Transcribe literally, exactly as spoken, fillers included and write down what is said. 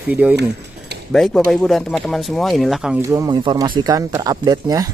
Video ini. Baik Bapak Ibu dan teman-teman semua, inilah Kang Izul menginformasikan terupdate-nya.